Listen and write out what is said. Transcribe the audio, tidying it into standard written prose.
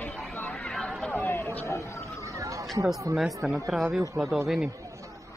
Dosta mesta na travi u hladovini.